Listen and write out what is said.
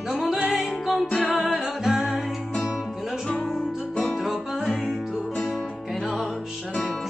No mundo encontrar alguém que nos junte contra o peito, quem nós chamemos.